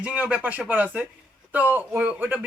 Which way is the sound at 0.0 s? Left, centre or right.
Centre.